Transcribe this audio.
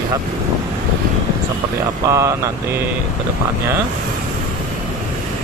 Lihat seperti apa nanti ke depannya.